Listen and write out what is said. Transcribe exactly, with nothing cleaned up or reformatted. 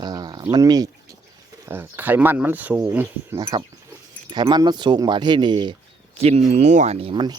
มันมี ไขมันมันสูงนะครับ ไขมันมันสูงบาดที่นี่กลิ่นงัวนี่มัน